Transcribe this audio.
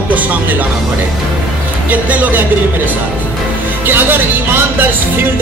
को सामने लाना पड़ेगा। कितने लोग एग्री है मेरे साथ कि अगर ईमानदार इस फील्ड?